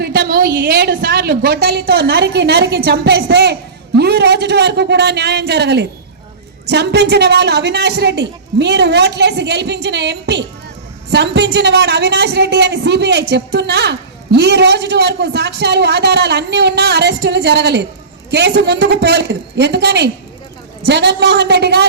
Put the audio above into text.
క్రితము 7 సార్లు గొడ్డలితో నరికి నరికి చంపేస్తే ఈ రోజు వరకు కూడా న్యాయం జరగలేదు. చంపించిన వాళ్ళు అవినాష్ రెడ్డి, మీరు ఓట్లేసి గెలిపించిన ఎంపీ, చంపించిన వాడు అవినాష్ రెడ్డి అని సిబిఐ చెప్తున్నా ఈ రోజు వరకు సాక్ష్యాలు ఆధారాలు అన్ని ఉన్నా అరెస్టులు జరగలేదు, కేసు ముందుకు పోలేదు. ఎందుకని? జగన్మోహన్ రెడ్డి గారు.